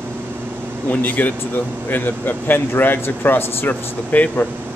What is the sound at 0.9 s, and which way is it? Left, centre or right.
Speech, left.